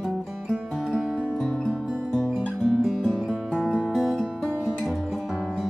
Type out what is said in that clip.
(no speech)